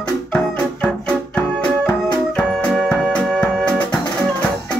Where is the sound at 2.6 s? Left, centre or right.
Centre.